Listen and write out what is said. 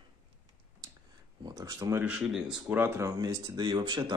Вот, так что мы решили с куратором вместе, да и вообще там.